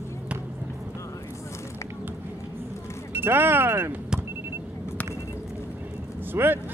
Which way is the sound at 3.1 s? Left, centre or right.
Right.